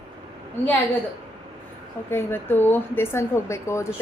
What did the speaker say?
ಹಂಗೆ ಆಗೋದು. ಓಕೆ, ಇವತ್ತು ದೇವಸ್ಥಾನಕ್ಕೆ ಹೋಗಬೇಕು. ಜೊತೆ.